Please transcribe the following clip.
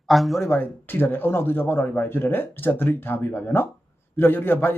အာရုံကြောတွေပါထိတတ်တယ်ဦးနှောက်သွေးကြောပေါက်တာတွေပါဖြစ်တတ်တယ်တစ်ချက်သတိထားပေးပါဗျာနော်။ပြီးတော့ရုတ်တရက်ဗိုက်။